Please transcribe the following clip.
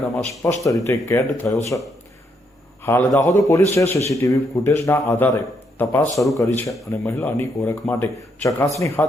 સ્પષ્ટ રીતે કેદ થયો છે. હાલ દાહોદ પોલીસે સીસીટીવી ફૂટેજના આધારે તપાસ શરૂ કરી છે અને મહિલાની ઓળખ માટે ચકાસણી હાથ.